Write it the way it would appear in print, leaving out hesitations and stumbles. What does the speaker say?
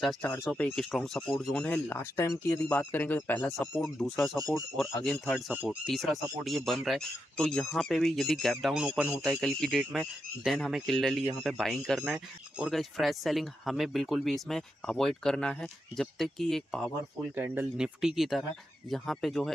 50,400 पे एक strong support zone है। लास्ट टाइम की यदि बात करेंगे तो पहला सपोर्ट, दूसरा सपोर्ट और again third support, तीसरा सपोर्ट ये बन रहा है। तो यहाँ पे भी यदि gap down open होता है कल की डेट में, then हमें क्लियरली यहाँ पे बाइंग करना है। और guys fresh selling हमें बिल्कुल भी इसमें अवॉइड करना है जब तक कि एक पावरफुल कैंडल निफ्टी की तरह यहाँ पे जो है।